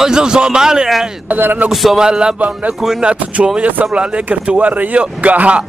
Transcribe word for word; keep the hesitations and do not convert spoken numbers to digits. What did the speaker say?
Aysan Soomaali ahayn. Adeer, annagu Somaliland baanu nahay, kuwiinaa Tajuumiyo Sablaaliyo Kartiwaarayo Gaha.